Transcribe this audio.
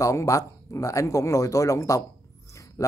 Có ông bác là anh của ông nội tôi là ông Tổng. Là.